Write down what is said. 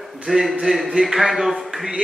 They kind of create.